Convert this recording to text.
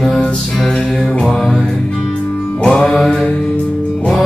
Say why.